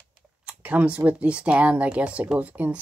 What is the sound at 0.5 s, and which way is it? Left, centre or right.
Speech, centre.